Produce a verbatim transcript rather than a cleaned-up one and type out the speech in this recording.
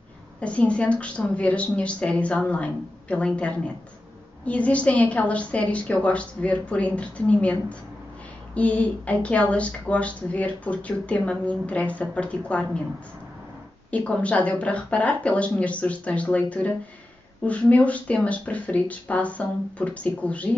Assim sendo, costumo ver as minhas séries online, pela internet. E existem aquelas séries que eu gosto de ver por entretenimento e aquelas que gosto de ver porque o tema me interessa particularmente. E como já deu para reparar pelas minhas sugestões de leitura, os meus temas preferidos passam por psicologia,